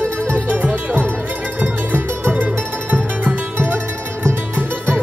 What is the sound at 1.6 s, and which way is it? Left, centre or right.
Music, right.